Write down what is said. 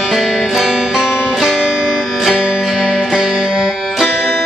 (no speech)